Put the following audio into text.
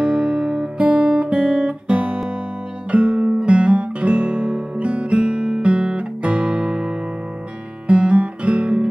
(no speech)